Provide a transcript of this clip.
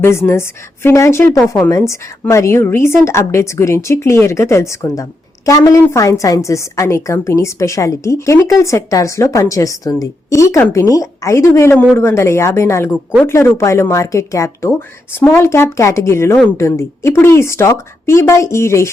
Business, financial performance మరియు recent updates గురించి clear గా తెలుసుకుందాం. క్యామెలిన్ ఫైన్ సైన్సెస్ అనే company speciality chemical sectors లో పనిచేస్తుంది. ఈ కంపెనీ 5,354 కోట్ల రూపాయల మార్కెట్ క్యాప్ తో స్మాల్ క్యాప్ కేటగిరీలో ఉంటుంది. ఇప్పుడు ఈ స్టాక్ P/E.